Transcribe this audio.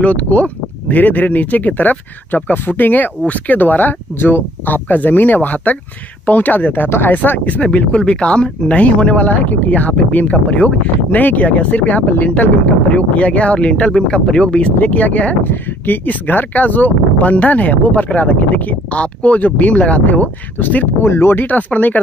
Load को धीरे धीरे नीचे की तरफ जो आपका फुटिंग है उसके द्वारा जो आपका ज़मीन है वहाँ तक पहुँचा देता है। तो ऐसा इसमें बिल्कुल भी काम नहीं होने वाला है, क्योंकि यहाँ पे बीम का प्रयोग नहीं किया गया, सिर्फ यहाँ पर लिंटल बीम का प्रयोग किया गया है। और लिंटल बीम का प्रयोग भी इसलिए किया गया है कि इस घर का जो बंधन है वो बरकरार रखे। देखिए, आपको जो बीम लगाते हो तो सिर्फ वो लोड ही ट्रांसफ़र नहीं करता।